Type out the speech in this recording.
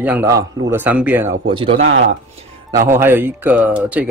一样的啊，录了3遍了，火气都大了。然后还有一个这个。